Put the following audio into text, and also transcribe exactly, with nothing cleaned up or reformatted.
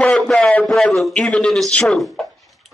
Work by our brothers, even in his truth.